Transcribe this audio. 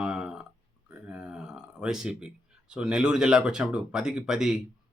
YCP. So Nellore జిల్లాకు వచ్చినప్పుడు 10కి 10.